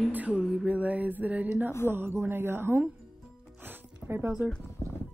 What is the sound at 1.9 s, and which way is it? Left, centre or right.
Speech, right.